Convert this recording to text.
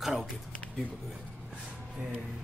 カラオケということで、